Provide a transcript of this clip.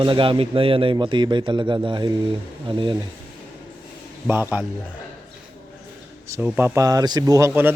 Nagamit na yan ay matibay talaga dahil ano yan eh, bakal. So paparesibuhan ko na.